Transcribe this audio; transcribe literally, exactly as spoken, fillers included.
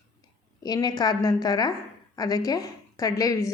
ಎಣ್ಣೆ ಕಾದ ನಂತರ ಅದಕ್ಕೆ ಕಡಲೆ ಬೀಜ.